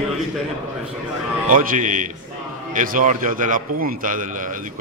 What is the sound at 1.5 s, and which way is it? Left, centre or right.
A man's voice, right.